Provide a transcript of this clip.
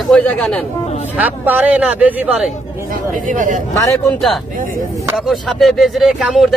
ওই জায়গা নেন, সাপ পারে না বেজি পারে? পারে কোনটা? যখন সাপে বেজরে কামড়।